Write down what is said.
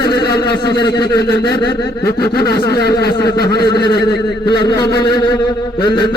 Alınması gereken önlemler hukukun askıya alınmasını bahane edilerek kullanılmamalı. Önlemler.